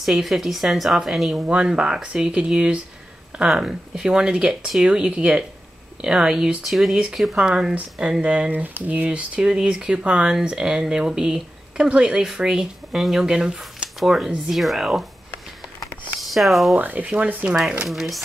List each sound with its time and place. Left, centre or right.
0.0 s a woman's voice: centre
1.5 s a woman's voice: centre
7.3 s speech: centre
13.0 s a woman's voice: centre
16.2 s speech: centre
16.7 s speech: right
17.8 s a woman's voice: centre